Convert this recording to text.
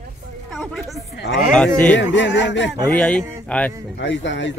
Ah, sí. Bien, bien, bien, bien. Ahí, ahí. Ah, eso. Ahí está, ahí está.